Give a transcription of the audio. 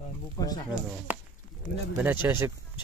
Менә чәчеп.